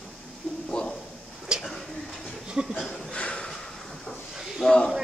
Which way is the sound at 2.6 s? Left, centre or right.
Centre.